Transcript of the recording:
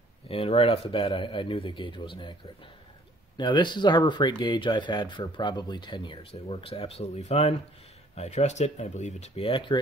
And right off the bat, I knew the gauge wasn't accurate. Now, this is a Harbor Freight gauge I've had for probably 10 years. It works absolutely fine. I trust it. I believe it to be accurate.